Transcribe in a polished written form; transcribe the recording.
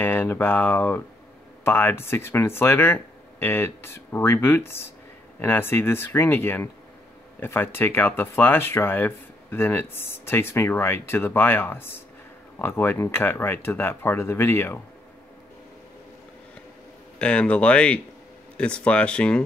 And about 5 to 6 minutes later, it reboots and I see this screen again. If I take out the flash drive, then it takes me right to the BIOS. I'll go ahead and cut right to that part of the video. And the light is flashing.